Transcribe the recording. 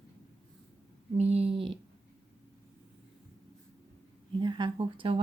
มี นี่นะคะครูจะ